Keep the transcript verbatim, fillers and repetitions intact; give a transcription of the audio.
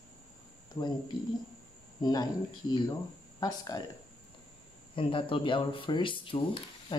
twenty-nine kilopascal. And that will be our first two.